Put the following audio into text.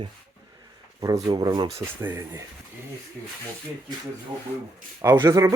В разобранном состоянии. Денисків мопед тільки зробив. А вже зробив?